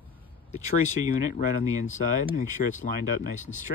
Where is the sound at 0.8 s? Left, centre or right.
Left.